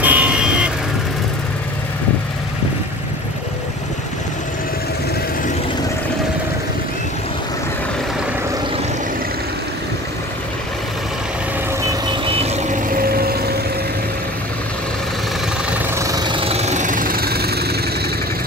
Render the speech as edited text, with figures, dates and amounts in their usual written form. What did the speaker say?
(no speech)